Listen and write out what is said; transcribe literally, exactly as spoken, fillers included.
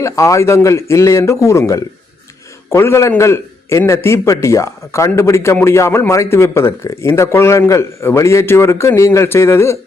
ஆயுதங்கள் இல்லை என்று கூறுங்கள். கொள்கலன்கள் என்ன தீப்பெட்டியா கண்டுபிடிக்க முடியாமல் மறைத்து வைப்பதற்கு? இந்த கொள்கலன்கள் வெளியேற்றியவருக்கு நீங்கள் செய்தது.